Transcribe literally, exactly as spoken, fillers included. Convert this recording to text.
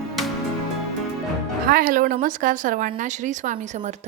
हाय, hello, नमस्कार सर्वांना, श्री स्वामी समर्थ.